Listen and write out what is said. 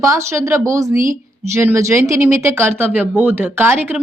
સુભાષચંદ્ર બોઝની જન્મજયંતિ નિમિત્તે કર્તવ્ય બોધ કાર્યક્રમ.